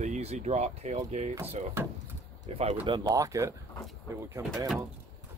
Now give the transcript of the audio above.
The Ezdrop tailgate, so if I would unlock it, it would come down.